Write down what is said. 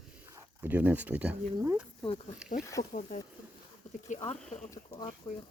Будівництво йде. Будівництво, якраз плитку кладеться. Отакі арки, отаку арку я.